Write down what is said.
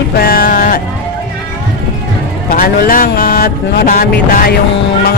Paano lang at marami tayong mga